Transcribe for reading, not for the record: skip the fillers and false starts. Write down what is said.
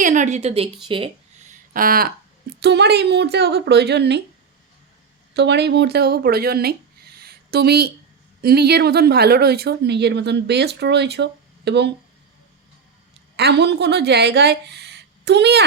এনার্জিতে দেখছে, তোমার এই মুহূর্তে কাউকে প্রয়োজন নেই, তোমার এই মুহূর্তে কাউকে প্রয়োজন নেই। তুমি নিজের মতন ভালো রয়েছো, নিজের মতন বেস্ট রয়েছো এবং এমন কোনো জায়গায় তুমি।